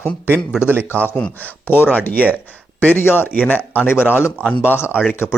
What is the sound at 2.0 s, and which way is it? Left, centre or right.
Speech, left.